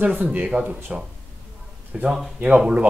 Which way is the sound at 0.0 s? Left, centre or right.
Right.